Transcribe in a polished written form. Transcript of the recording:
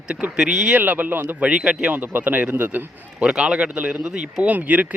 பெரிய லெவலில் வந்து வழிகாட்டியாக வந்து பார்த்தோன்னா இருந்தது. ஒரு காலகட்டத்தில் இருந்தது, இப்போவும் இருக்குது.